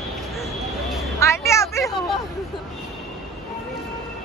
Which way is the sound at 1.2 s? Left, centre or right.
Centre.